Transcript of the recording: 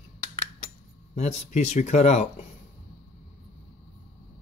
That's the piece we cut out.